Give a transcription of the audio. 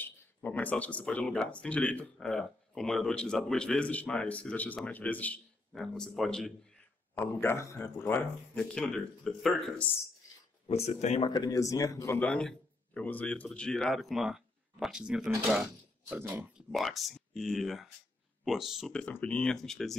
Com algumas salas que você pode alugar. Você tem direito, como morador, a utilizar duas vezes, mas se quiser utilizar mais vezes, né, você pode alugar por hora. E aqui no The Circus, você tem uma academiazinha do Van Damme, que eu uso aí todo dia, irado, com uma partezinha também para fazer um kickboxing. E, pô, super tranquilinha, tem uns pezinhos.